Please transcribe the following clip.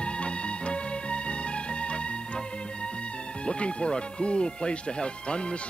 Looking for a cool place to have fun this